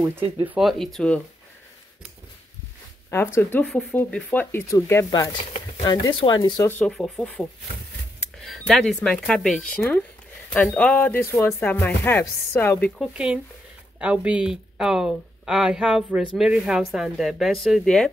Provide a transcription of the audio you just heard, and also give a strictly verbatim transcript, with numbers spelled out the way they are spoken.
With it before it will, I have to do fufu before it will get bad. And this one is also for fufu. That is my cabbage, hmm? And all these ones are my herbs. So I'll be cooking. I'll be, oh, I have rosemary herbs and uh, basil there.